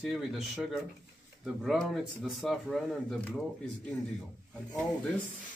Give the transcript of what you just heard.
See, with the sugar, the brown it's the saffron and the blue is indigo. And all this.